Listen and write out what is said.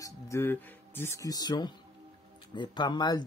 de discussions et pas mal.